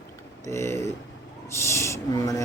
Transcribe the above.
তে মানে।